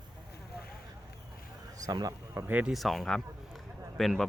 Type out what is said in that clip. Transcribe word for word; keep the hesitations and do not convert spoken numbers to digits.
สำหรับประเภทที่ สอง ครับ เป็นประ